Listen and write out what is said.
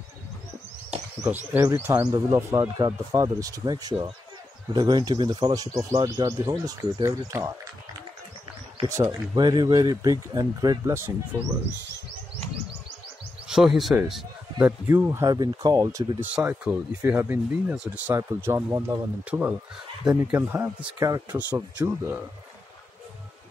Because every time the will of Lord God the Father is to make sure we are going to be in the fellowship of Lord God the Holy Spirit every time. It's a very, very big and great blessing for us. So he says that you have been called to be disciple. If you have been as a disciple, John 1:11 and 12, then you can have these characters of Judah.